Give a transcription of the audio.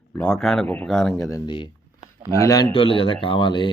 లోకానికి ఉపకారం కదండి. మీలాంటి వాళ్ళు కదా కావాలి.